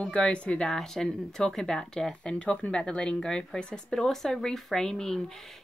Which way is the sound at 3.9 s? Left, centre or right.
Centre.